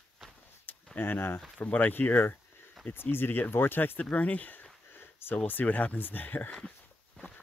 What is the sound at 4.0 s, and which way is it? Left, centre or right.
Speech, left.